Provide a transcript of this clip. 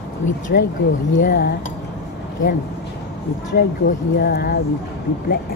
We try go here, can we try go here? We play.